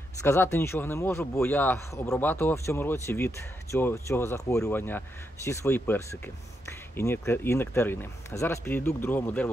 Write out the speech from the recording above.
Сказати нічого не можу, бо я обрабатував в цьому році від цього захворювання всі свої персики і нектарини. Зараз підійду к другому дереву.